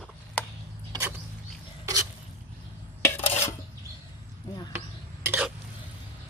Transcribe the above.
เนี่ยค่ะ